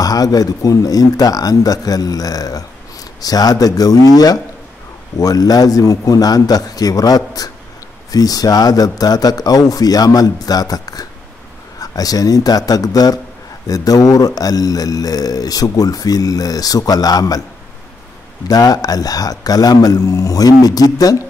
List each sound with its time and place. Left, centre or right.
0.0 s speech: left
18.5 s speech: left